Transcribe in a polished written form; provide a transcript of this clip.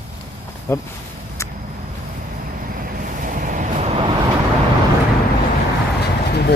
ครับ